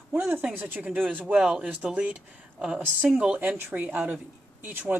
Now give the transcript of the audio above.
One of the things that you can do as well is delete a single entry out of each one of